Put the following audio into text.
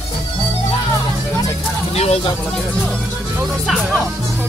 Can you hold that while I get it? Hold on to that.